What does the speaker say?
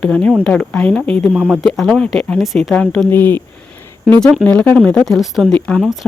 ఉంటాడు. అయినా ఇది మా మధ్య అలవాటే అని సీత అంటుంది. నిజం నిలకడ మీద తెలుస్తుంది. అనవసరం.